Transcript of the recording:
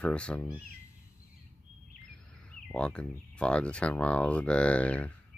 Person walking 5 to 10 miles a day.